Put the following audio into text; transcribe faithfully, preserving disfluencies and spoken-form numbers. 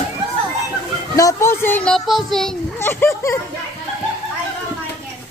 No pushing, no pushing.